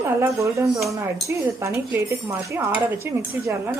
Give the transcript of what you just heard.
நல்லா golden brown ஆகிடுச்சு. இதை தனி பிளேட்டுக்கு மாற்றி ஆற வச்சு மிக்சி ஜாரில்.